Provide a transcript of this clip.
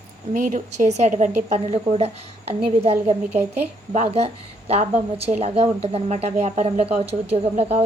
మీరు చేసేటువంటి పనులు కూడా అన్ని విధాలుగా మీకైతే బాగా లాభం వచ్చేలాగా ఉంటుందన్నమాట. వ్యాపారంలో కావచ్చు, ఉద్యోగంలో కావచ్చు.